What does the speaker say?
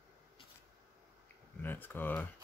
Next card.